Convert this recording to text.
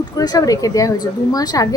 করে সব রেখে দেওয়া হয়েছে। 2 মাস আগে।